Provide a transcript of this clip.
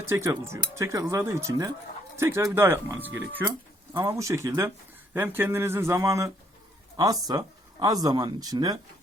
Tekrar uzuyor. Tekrar uzadığı için de tekrar bir daha yapmanız gerekiyor. Ama bu şekilde hem kendinizin zamanı azsa az zaman içinde.